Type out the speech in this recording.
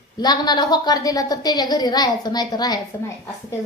लग्नाला होकार दिला तर त्याच्या घरी राहायचं, नाही तर राहायचं नाही, असं त्याचं.